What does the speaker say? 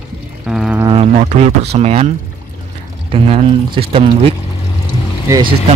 Modul persemaian dengan sistem wick, sistem.